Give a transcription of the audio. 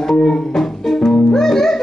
(no speech)